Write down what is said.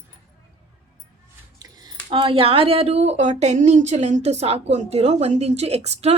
ಯಾರ್ಯಾರು 10 inch length ಸಾಕು ಅಂತೀರೋ 1 ಇಂಚು extra.